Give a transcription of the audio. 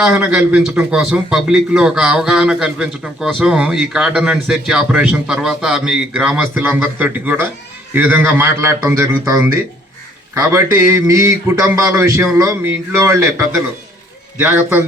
అవగాహన కల్పించడం కోసం, పబ్లిక్లో ఒక అవగాహన కల్పించడం కోసం ఈ cordon and search operation తర్వాత మీ గ్రామస్తులందరితోటి కూడా ఈ విధంగా మాట్లాడటం జరుగుతూ ఉంది. కాబట్టి మీ కుటుంబాల విషయంలో మీ ఇంట్లో వాళ్ళే పెద్దలు జాగ్రత్తలు.